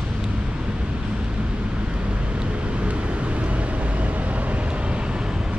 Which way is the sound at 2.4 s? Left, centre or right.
Right.